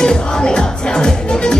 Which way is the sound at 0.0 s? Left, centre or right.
Centre.